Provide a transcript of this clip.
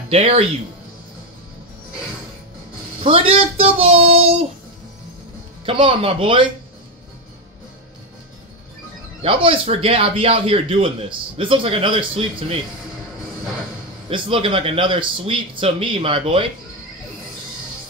Dare you. Predictable! Come on, my boy. Y'all boys forget I be out here doing this. This looks like another sweep to me. This is looking like another sweep to me, my boy.